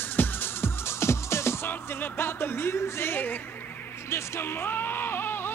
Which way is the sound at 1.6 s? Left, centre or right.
Left.